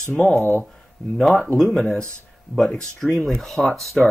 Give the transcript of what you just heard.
Small, not luminous, but extremely hot star.